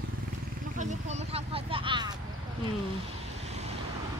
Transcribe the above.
มันเคยมีคนมาทำความสะอาด อืม